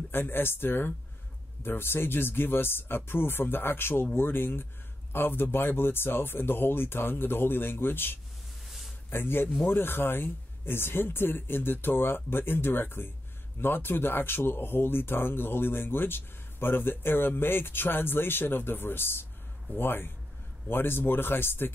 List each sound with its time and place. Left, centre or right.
0.1 s speech: left
8.6 s a sound: centre
9.1 s speech: left